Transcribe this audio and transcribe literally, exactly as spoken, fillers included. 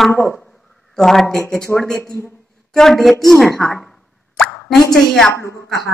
मांगो तो हार्ट दे के छोड़ देती हैं। क्यों देती हैं हार्ट? नहीं चाहिए आप लोगों का हार्ट।